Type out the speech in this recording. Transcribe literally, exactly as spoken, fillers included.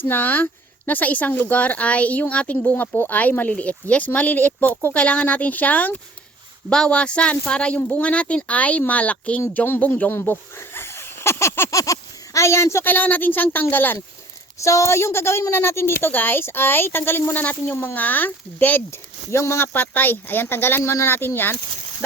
Na nasa isang lugar ay yung ating bunga po ay maliliit. Yes, maliliit po. Kung kailangan natin siyang bawasan para yung bunga natin ay malaking jombong-jombo. Ayan, so kailangan natin siyang tanggalan. So, yung gagawin muna natin dito guys ay tanggalin muna natin yung mga dead, yung mga patay. Ayan, tanggalan muna natin yan.